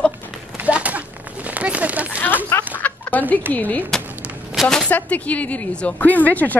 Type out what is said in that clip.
Dai, questa è tantissima. Quanti chili? Sono 7 kg di riso. Qui invece c'è